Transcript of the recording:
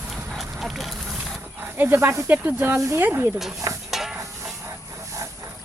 এই যে বাটিতে একটু জল দিয়ে দিয়ে দেবো।